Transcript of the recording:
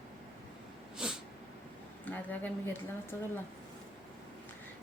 आता काय मी घेतला नसतं तुला.